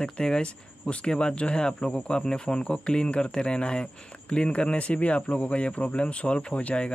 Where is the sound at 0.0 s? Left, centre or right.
Centre.